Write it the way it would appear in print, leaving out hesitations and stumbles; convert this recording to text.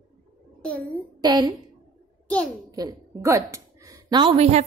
Till. Tell. Kill. Kill. Good. Now we have